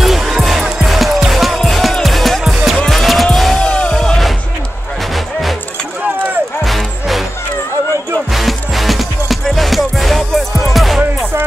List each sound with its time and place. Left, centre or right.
0.0 s music: centre
3.5 s music: centre
5.1 s music: centre
6.6 s music: centre
8.3 s music: centre